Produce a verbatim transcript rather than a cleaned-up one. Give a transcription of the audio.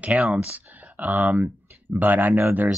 Accounts. Um, but I know there's